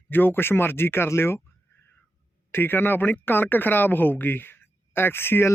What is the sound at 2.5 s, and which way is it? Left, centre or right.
Speech, left.